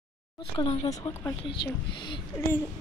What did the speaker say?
What's going on, guys? Welcome back to the show. It is